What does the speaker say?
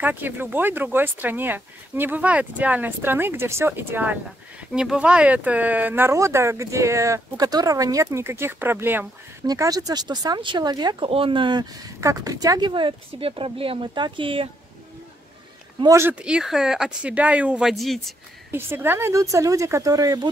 Как и в любой другой стране. Не бывает идеальной страны, где все идеально. Не бывает народа, у которого нет никаких проблем. Мне кажется, что сам человек, он как притягивает к себе проблемы, так и может их от себя и уводить. И всегда найдутся люди, которые будут